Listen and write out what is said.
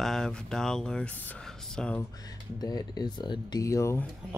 $5. So that is a deal.